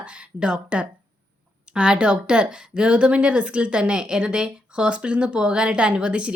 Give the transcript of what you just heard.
Doctor. ആ doctor ഗൗതമിന്റെ റിസ്കിൽ തന്നെ എന്നെ ഹോസ്പിറ്റലിൽ നിന്ന് പോകാനായിട്ട് അനുവദിച്ചിരിക്കും.